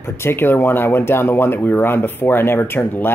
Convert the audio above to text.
Particular one, I went down the one that we were on before. I never turned left.